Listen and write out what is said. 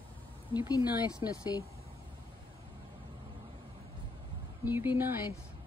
You be nice, Missy. You be nice.